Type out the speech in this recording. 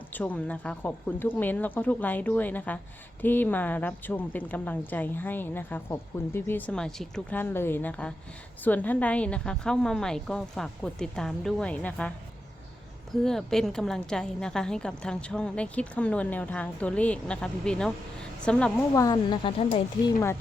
ชมนะคะ ขอบคุณทุกเม้นต์แล้วก็ทุกไลค์ด้วยนะคะ ที่มารับชมเป็นกำลังใจให้นะคะ ขอบคุณพี่ๆสมาชิกทุกท่านเลยนะคะ ส่วนท่านใดนะคะเข้ามาใหม่ก็ฝากกดติดตามด้วยนะคะ เพื่อเป็นกำลังใจนะคะให้กับทางช่องได้คิดคำนวณแนวทางตัวเลขนะคะพี่ๆเนาะสำหรับเมื่อวานนะคะ ท่านใดที่มา